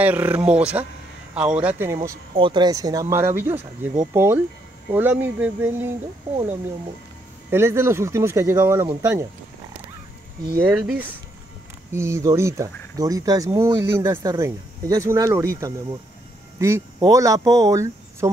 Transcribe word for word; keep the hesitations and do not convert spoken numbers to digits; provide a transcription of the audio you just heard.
Hermosa. Ahora tenemos otra escena maravillosa. Llegó Paul. Hola, mi bebé lindo. Hola, mi amor. Él es de los últimos que ha llegado a la montaña. Y Elvis y Dorita. Dorita es muy linda esta reina. Ella es una lorita, mi amor. Di, hola, Paul.